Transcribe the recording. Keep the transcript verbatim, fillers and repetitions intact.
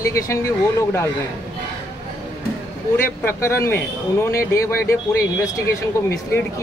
Allegation भी वो लोग डाल रहे हैं। पूरे प्रकरण में उन्होंने day by day पूरे इन्वेस्टिगेशन को मिसलीड किया।